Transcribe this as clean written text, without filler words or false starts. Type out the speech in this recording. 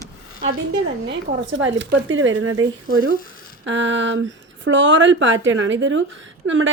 അതിന്റെ തന്നെ കുറച്ച് വലിപ്പത്തിൽ വരുന്നത് ഒരു ഫ്ലോറൽ പാറ്റേൺ ആണ്. ഇതൊരു നമ്മുടെ